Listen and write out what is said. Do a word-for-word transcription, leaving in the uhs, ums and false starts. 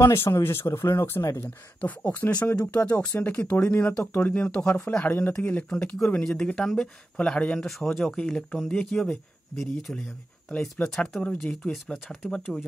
সঙ্গে, বিশেষ করে fluorine, oxygen, nitrogen. তো অক্সিজেনের সঙ্গে যুক্ত আছে, অক্সিজেনটা কি তড়িৎ ঋণাত্মক, তড়িৎ ঋণাত্মক হওয়ার ফলে হাইড্রোজেনটা থেকে ইলেকট্রনটা কী করবে, নিজের দিকে টানবে, ফলে হাইড্রোজেনটা সহজে ওকে ইলেকট্রন দিয়ে কী হবে, বেরিয়ে চলে যাবে। তাহলে এইচ প্লাস ছাড়তে পারবে, যেহেতু এইচ প্লাস ছাড়তে পারছে ওই।